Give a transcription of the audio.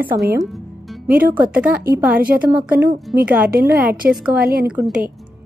సమయం మీరు కొత్తగా ఈ పారిజాత మొక్కను మీ గార్డెన్లో యాడ్ చేసుకోవాలి అనుకుంటే.